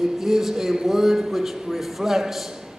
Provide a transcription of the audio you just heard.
It is a word which reflects